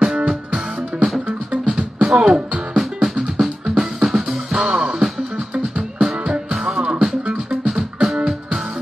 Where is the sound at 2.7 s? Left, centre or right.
Centre.